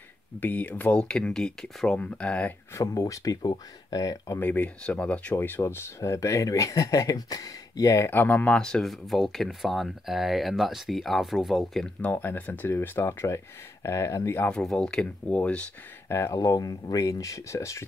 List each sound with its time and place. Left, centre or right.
0.4 s speech: left
2.7 s speech: left
4.4 s speech: left
5.3 s speech: left
8.1 s speech: left
8.5 s speech: centre
12.0 s speech: left
14.5 s speech: centre
16.1 s speech: left